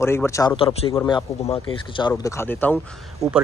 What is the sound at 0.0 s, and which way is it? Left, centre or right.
Speech, centre.